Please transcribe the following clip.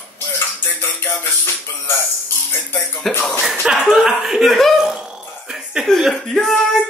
They think I've been sleep a lot. They think I'm Yeah.